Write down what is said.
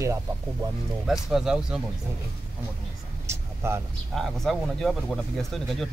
Hela pakubwa mno. Basi Father House, naomba unisamehe. Naomba tu unisamehe. Hapana. Ah, kwa sababu unajua hapa tulikuwa tunapiga story nikajua.